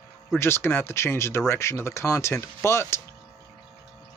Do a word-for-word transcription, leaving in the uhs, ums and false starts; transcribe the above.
We're just gonna have to change the direction of the content, but